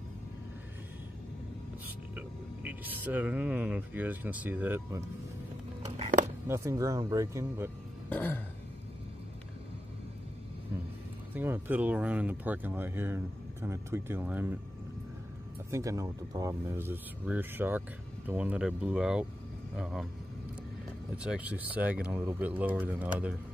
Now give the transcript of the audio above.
It's 87. I don't know if you guys can see that, but nothing groundbreaking, but I think I'm gonna piddle around in the parking lot here and kind of tweak the alignment. I think I know what the problem is. It's rear shock, the one that I blew out. It's actually sagging a little bit lower than the other.